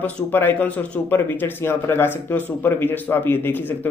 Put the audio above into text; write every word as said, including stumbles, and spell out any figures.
पर super icons और super widgets यहाँ पर लगा सकते हो। सुपर विजेट्स तो आप ये देख ही सकते हो।